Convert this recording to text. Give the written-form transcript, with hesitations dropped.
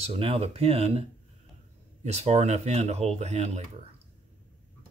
So now the pin is far enough in to hold the hand lever.